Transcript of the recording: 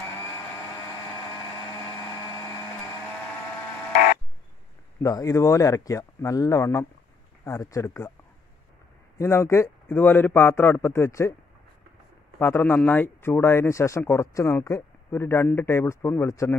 ഇതാ ഇതുപോലെ അരയ്ക്കുക, നല്ലവണ്ണം അരച്ചെടുക്കുക. ഇനി നമുക്ക് ഇതുപോലെ ഒരു പാത്രം അടുപ്പത്ത് വെച്ച് പാത്രം നന്നായി ചൂടായതിന് ശേഷം കുറച്ച് നമുക്ക് ഒരു 2 ടേബിൾ സ്പൂൺ വെളിച്ചെണ്ണ.